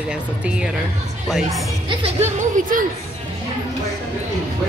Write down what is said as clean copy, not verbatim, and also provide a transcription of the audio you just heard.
That's a theater place. This is a good movie too.